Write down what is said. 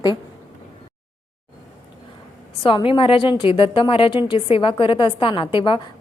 स्वामी महाराजांची, दत्त महाराजांची सेवा करत असताना तेव्हा.